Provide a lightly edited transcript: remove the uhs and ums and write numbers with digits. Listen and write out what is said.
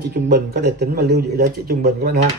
Trị trung bình, có thể tính và lưu giữ giá trị trung bình các bạn ha.